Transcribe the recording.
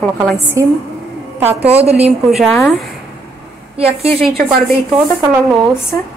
Colocar lá em cima. Tá todo limpo já. E aqui, gente, eu guardei toda aquela louça.